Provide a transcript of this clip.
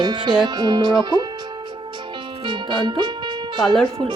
সে এক অন্যরকম দুর্দান্ত কালারফুল।